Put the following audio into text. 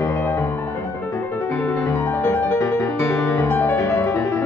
(no speech)